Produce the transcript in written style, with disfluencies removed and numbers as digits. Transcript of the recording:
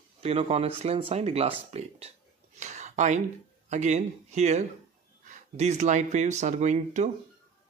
Plano convex lens and glass plate. And again here these light waves are going to